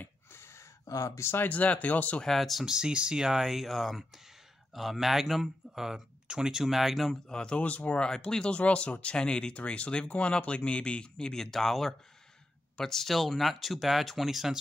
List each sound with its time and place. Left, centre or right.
0.3 s a sound: left
1.3 s speech: left
2.2 s speech: centre
2.6 s speech: centre
7.2 s speech: centre